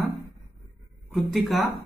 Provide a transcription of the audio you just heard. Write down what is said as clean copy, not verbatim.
Krittika.